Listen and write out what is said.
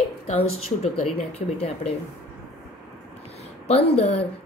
કૌંસ છૂટો કરી નાખ્યો બેટા આપણે. 15.